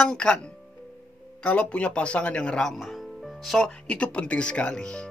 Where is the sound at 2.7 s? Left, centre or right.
Centre.